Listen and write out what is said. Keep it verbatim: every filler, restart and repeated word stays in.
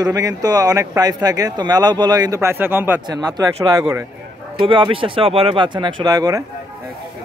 রুমে কিন্তু অনেক প্রাইস থাকে, তো মেলা উপলক্ষে কিন্তু প্রাইসটা কম পাচ্ছেন, মাত্র একশো টাকা করে। খুবই অবিশ্বাস্য অফারে পাচ্ছেন একশো টাকা করে।